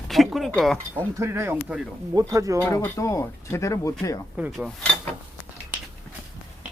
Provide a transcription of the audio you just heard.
그러니까 엉터리로 해요, 엉터리로. 못하죠. 그리고 또 제대로 못 해요. 그러니까.